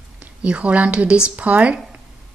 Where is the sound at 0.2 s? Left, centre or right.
Centre.